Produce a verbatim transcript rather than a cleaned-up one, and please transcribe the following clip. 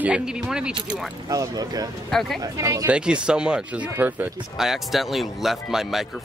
I can give you one of each if you want. I love mocha. Okay. I, I love Thank you so much. This is perfect. I accidentally left my microphone.